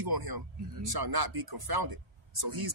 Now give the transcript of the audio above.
On him shall not be confounded. So he's